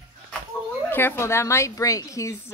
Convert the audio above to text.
Careful, that might break. He's